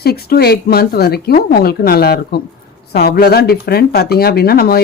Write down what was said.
6 to 8 month வரைக்கும் உங்களுக்கு நல்லா இருக்கும். ஸோ அவ்வளோதான் டிஃப்ரெண்ட். பார்த்தீங்க அப்படின்னா நம்ம.